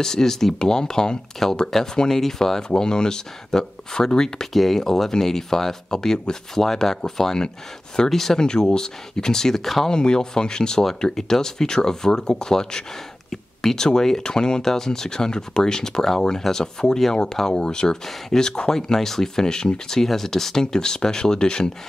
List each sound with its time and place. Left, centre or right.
0.0 s speech: centre
9.8 s speech: centre